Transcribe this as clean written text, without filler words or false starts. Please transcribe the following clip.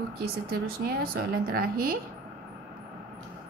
Okey, seterusnya soalan terakhir.